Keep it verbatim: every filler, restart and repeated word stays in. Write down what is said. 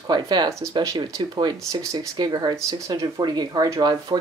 Quite fast, especially with two point six six gigahertz, six hundred forty gig hard drive, four